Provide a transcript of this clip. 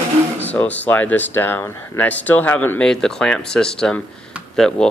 So slide this down. And I still haven't made the clamp system that will